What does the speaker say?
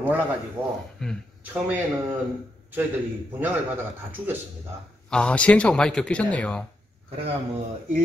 몰라가지고 처음에는 저희들이 분양을 받아가 다 죽였습니다. 아, 시행착오 많이 겪으셨네요. 그래가 뭐.